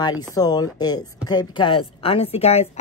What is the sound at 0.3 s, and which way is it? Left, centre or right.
A woman's voice, centre.